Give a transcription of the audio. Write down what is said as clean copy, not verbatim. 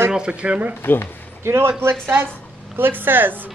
Turn off the camera. Do you know what Glick says? Glick says.